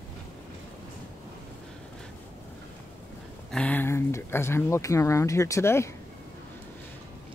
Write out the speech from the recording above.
And as I'm looking around here today,